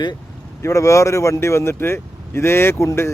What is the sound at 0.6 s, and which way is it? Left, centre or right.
Speech, left.